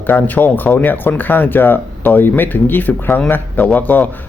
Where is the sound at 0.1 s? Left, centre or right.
Left.